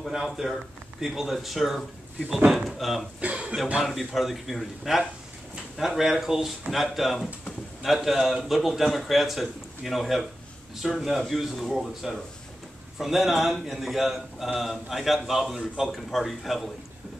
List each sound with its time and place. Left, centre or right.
0.1 s a man's voice: centre
3.2 s a sound: right
3.7 s a man's voice: centre